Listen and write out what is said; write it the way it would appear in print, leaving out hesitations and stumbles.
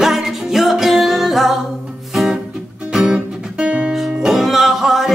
Like you're in love. Oh, my heart.